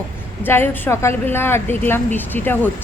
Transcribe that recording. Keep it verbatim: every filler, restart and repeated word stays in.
যাই হোক, সকালবেলা আর দেখলাম বৃষ্টিটা হচ্ছে।